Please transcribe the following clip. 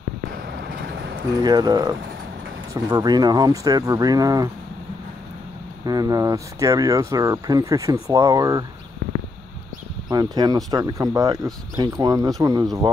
And you got some verbena, homestead verbena, and scabiosa or pincushion flower. Lantana's starting to come back. This is the pink one. This one is a